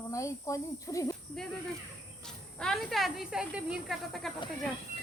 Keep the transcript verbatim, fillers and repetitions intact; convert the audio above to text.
না, এই কয়দিন ছুটি। দে দে দে অনিতা, দুই সাইড দিয়ে ভিড় কাটাতে কাটাতে যা।